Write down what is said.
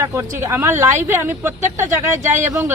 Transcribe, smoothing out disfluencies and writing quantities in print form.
করছি। আমার লাইভে আমি প্রত্যেকটা জায়গায় যাই এবং।